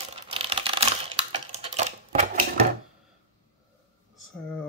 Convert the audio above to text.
So